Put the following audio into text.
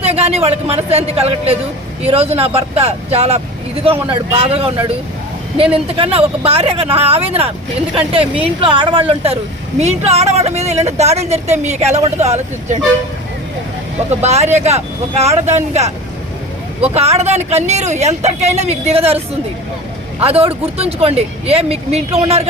కానీ వాళ్ళకి మనశ్శాంతి కలగట్లేదు. ఈరోజు నా భర్త చాలా ఇదిగా ఉన్నాడు, బాధగా ఉన్నాడు. నేను ఇంతకన్నా ఒక భార్యగా నా ఆవేదన, ఎందుకంటే మీ ఇంట్లో ఆడవాళ్ళు ఉంటారు, మీ ఇంట్లో ఆడవాళ్ళ మీద ఇలాంటి దాడులు జరిగితే మీకు ఎలా ఉంటుందో ఆలోచించండి. ఒక భార్యగా, ఒక ఆడదానిగా, ఒక ఆడదాని కన్నీరు ఎంతకైనా మీకు దిగజారుస్తుంది. అదొకటి గుర్తుంచుకోండి. మీకు మీ ఇంట్లో ఉన్నారు.